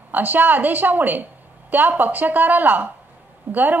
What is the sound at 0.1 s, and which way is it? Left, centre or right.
A woman's voice, right.